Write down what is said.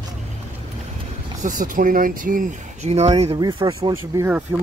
This is the 2019 G90. The refresh one should be here in a few